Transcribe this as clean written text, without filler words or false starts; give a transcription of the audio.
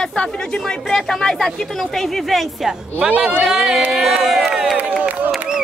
É só filho de mãe preta, mas aqui tu não tem vivência. Vai barulho aí!